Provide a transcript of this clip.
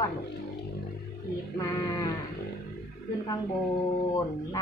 ขีดมา ขึ้นข้างบน